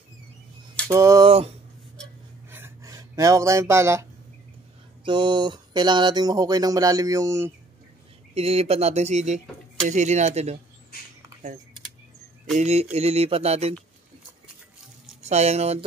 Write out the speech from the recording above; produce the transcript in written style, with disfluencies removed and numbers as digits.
So, may hawak tayong pala. So, kailangan natin mahukay ng malalim yung ililipat natin sili. Yung sili natin, oh. Ayan. Ililipat natin. Sayang naman to.